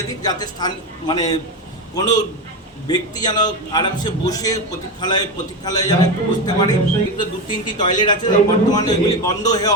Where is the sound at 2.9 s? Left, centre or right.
Centre.